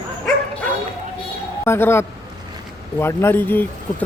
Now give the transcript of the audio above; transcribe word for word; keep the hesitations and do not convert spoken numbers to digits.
नगरात वाढणारी जी कुत्र्या.